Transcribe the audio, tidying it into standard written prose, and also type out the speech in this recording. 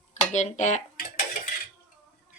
ఒక గంట.